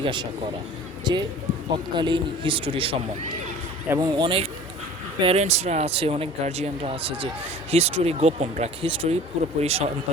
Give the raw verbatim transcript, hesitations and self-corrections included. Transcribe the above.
জিজ্ঞাসা করা যে তৎকালীন হিস্টোরি সম্বন্ধে। এবং অনেক প্যারেন্টসরা আছে, অনেক গার্জিয়ানরা আছে যে হিস্টোরি গোপন রাখে, হিস্টোরি পুরোপুরি।